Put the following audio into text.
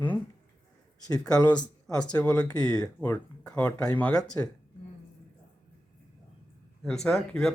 শীতকালও আসছে বলে কি ওর খাওয়ার টাইম আগাচ্ছে? এলসা, কী ব্যাপার?